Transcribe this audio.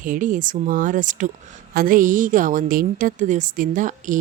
ಹೇಳಿ ಸುಮಾರಷ್ಟು, ಅಂದರೆ ಈಗ ಒಂದು 8-10 ದಿವಸದಿಂದ ಈ.